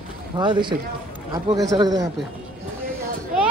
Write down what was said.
हाँ दीक्षित, आपको कैसा लगता है यहाँ पे?